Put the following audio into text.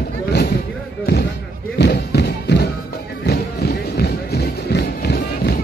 Con la velocidad, entonces están a tiempo para la lectura de.